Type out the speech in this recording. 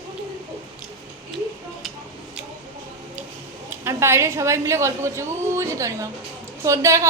আর বাইরে সবাই মিলে গল্প করছে। যে তনিমা সন্ধ্যার।